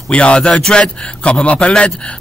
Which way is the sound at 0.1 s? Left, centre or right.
Centre.